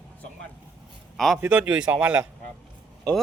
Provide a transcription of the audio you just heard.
2 วัน อ๋อ พี่ต้นอยู่อีก2 วันเหรอ ครับ เอ